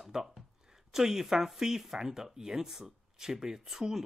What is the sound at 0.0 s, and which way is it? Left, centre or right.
Speech, centre.